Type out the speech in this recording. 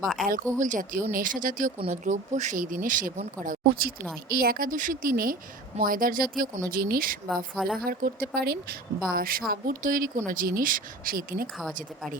বা অ্যালকোহল জাতীয় নেশা জাতীয় কোনো দ্রব্য সেই দিনে সেবন করা উচিত নয়। এই একাদশীর দিনে ময়দার জাতীয় কোনো জিনিস বা ফলাহার করতে পারেন বা সাবুর তৈরি কোনো জিনিস সেই দিনে খাওয়া যেতে পারে।